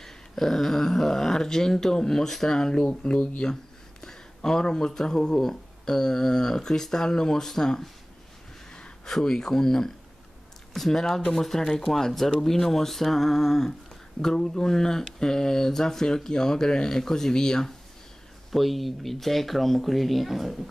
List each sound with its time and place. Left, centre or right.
0.0 s speech: centre; by 3.4 s left
4.0 s speech: centre
9.0 s speech: centre
18.5 s speech: centre